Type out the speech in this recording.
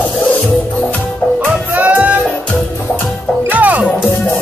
Open. Go.